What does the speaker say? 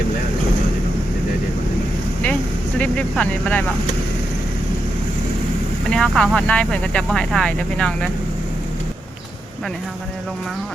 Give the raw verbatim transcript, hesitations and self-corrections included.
ต็มแล้วเดี๋ยวเดี๋ยวเดี๋ยว เด้รีบรีบผ่านนี่มาได้บ่ วันนี้เฮาข่าวฮอดในเพิ่นก็จะบ่ให้ถ่ายเด้อพี่น้องเด้อ บัดนี้เฮาก็ได้ลงมาฮอด